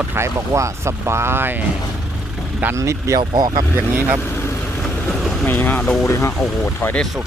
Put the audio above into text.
ถไถบอกว่าสบาย ดันนิดเดียวพอครับอย่างนี้ครับ นี่ฮะดูดิฮะโอ้โหถอยได้สุด